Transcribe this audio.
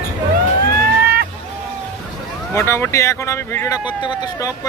মোটামুটি এখন আমি ভিডিওটা করতে করতে স্টপ।